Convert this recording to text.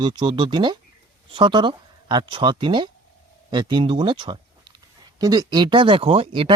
14 তিনে 17 আর 6 তিনে 3 দুগুণে 6। কিন্তু এটা দেখো, এটা।